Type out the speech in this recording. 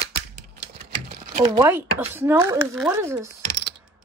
A white, a snow is, what is this?